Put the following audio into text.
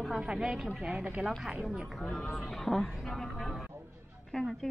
话，反正也挺便宜的，给老卡用也可以。好，看看这个。